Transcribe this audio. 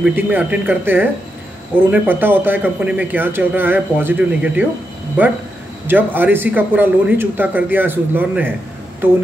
Meeting में attend करते हैं और उन्हें पता होता है कंपनी में क्या चल रहा है, positive negative. But जब REC का पूरा लोन ही चुकता कर दिया है सुजलॉन ने, तो।